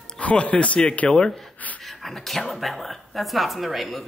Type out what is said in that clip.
What, is he a killer? I'm a killer Bella. That's not from the right movie.